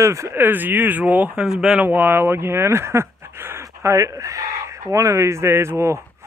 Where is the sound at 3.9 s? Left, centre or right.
Right.